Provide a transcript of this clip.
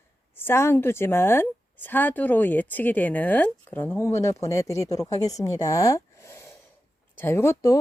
쌍두지만 사두로 예측이 되는 그런 홍문을 보내드리도록 하겠습니다. 자, 이것도